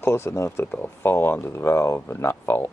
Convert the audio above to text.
Close enough that they'll fall onto the valve and not fall